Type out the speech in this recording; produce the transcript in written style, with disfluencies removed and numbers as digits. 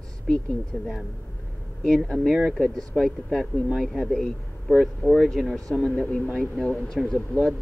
Speaking to them. In America, despite the fact we might have a birth origin or someone that we might know in terms of blood.